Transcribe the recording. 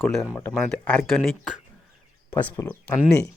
లేదనమాట. మనది ఆర్గానిక్ పసుపులు అన్నీ.